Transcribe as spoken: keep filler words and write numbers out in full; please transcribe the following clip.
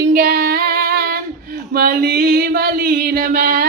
Pinggan, mali-mali naman.